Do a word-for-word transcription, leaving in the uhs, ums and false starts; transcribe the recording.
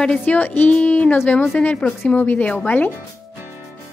Pareció y nos vemos en el próximo video, ¿vale?